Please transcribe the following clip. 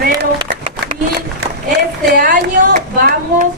Y este año vamos.